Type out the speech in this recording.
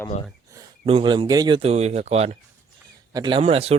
આમાં ડુંગળીમાં ગરી ગયું હતું એકવાર, એટલે હમણાં.